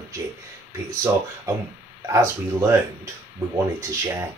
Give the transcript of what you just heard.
So as we learned, we wanted to share.